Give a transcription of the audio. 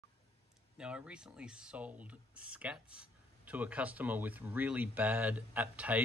Now, I recently sold Scats to a customer with really bad Aiptasia.